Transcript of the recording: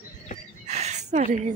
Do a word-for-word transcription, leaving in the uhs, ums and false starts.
Sorry.